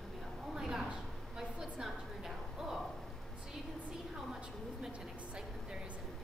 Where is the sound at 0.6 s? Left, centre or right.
Centre.